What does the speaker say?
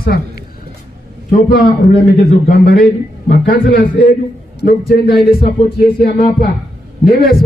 Topa ruremekedzo kugamba redu, macouncillors edu, nokutendai nesapoti yese yamapa nevese.